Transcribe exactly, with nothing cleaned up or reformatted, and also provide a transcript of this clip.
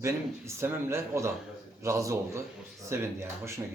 Benim istememle o da razı oldu. Sevindi yani, hoşuna gitti.